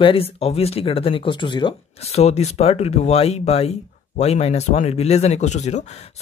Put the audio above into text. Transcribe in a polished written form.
Square is obviously greater than equals to 0. So this part will be y by y minus 1 will be less than equals to 0.